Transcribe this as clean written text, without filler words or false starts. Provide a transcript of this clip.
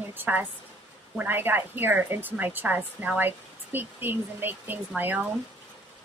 Your chest. When I got here into my chest, now I tweak things and make things my own.